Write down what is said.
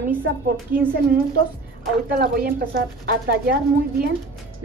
Camisa por 15 minutos. Ahorita la voy a empezar a tallar muy bien.